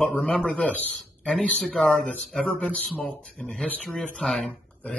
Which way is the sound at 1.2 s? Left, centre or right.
Left.